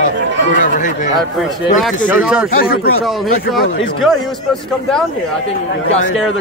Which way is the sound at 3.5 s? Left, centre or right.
Centre.